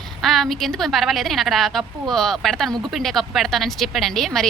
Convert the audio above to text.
మీకు ఎందుకు ఏం పర్వాలేదు, నేను అక్కడ కప్పు పెడతాను, ముగ్గు పిండే కప్పు పెడతానని చెప్పాడండి. మరి.